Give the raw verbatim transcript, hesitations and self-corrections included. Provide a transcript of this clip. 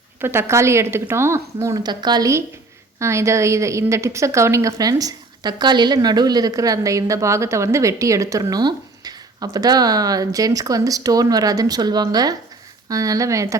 இப்போ தக்காளி எடுத்துக்கிட்டோம், மூணு தக்காளி. இதை இதை இந்த டிப்ஸை கவனிங்க ஃப்ரெண்ட்ஸ். தக்காளியில் நடுவில் இருக்கிற அந்த இந்த பாகத்தை வந்து வெட்டி எடுத்துடணும். அப்போ தான் ஜென்ஸ்க்கு வந்து ஸ்டோன் வராதுன்னு சொல்லுவாங்க. அதனால்.